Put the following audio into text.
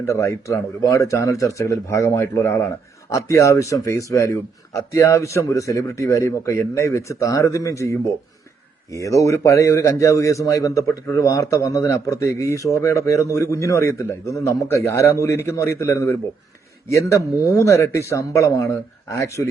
റൈറ്ററാണ്, ഒരുപാട് ചാനൽ ചർച്ചകളിൽ ഭാഗമായിട്ടുള്ള ഒരാളാണ്. അത്യാവശ്യം ഫേസ് വാല്യൂവും അത്യാവശ്യം ഒരു സെലിബ്രിറ്റി വാല്യൂവും ഒക്കെ എന്നെ വെച്ച് താരതമ്യം ചെയ്യുമ്പോൾ ഏതോ ഒരു പഴയ ഒരു കഞ്ചാവ് കേസുമായി ബന്ധപ്പെട്ടിട്ടൊരു വാർത്ത വന്നതിനപ്പുറത്തേക്ക് ഈ ശോഭയുടെ പേരൊന്നും ഒരു കുഞ്ഞിനും അറിയത്തില്ല. ഇതൊന്നും നമുക്ക് ആരാന്നൂലും എനിക്കൊന്നും അറിയത്തില്ലായിരുന്നു. വരുമ്പോൾ എന്റെ 3 ഇരട്ടി ശമ്പളമാണ് ആക്ച്വലി.